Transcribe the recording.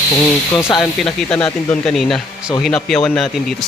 Kung saan pinakita natin doon kanina. So hinapyawan natin dito.